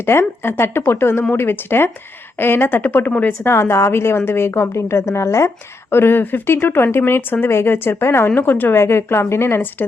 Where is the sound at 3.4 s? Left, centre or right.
Left.